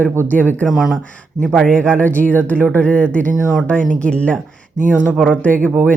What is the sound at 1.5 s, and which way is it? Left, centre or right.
Speech, centre.